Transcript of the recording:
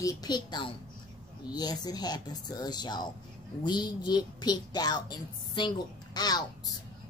Get picked on. Yes, it happens to us, y'all. We get picked out and singled out.